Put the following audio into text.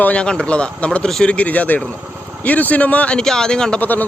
ഞാൻ കണ്ടിട്ടുള്ളതാണ്, നമ്മുടെ തൃശ്ശൂർ ഗിരിജ തിയേറ്ററിൽ നിന്ന്. ഈ ഒരു സിനിമ എനിക്ക് ആദ്യം കണ്ടപ്പോൾ തന്നെ